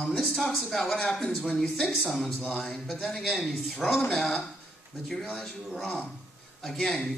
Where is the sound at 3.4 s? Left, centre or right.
Centre.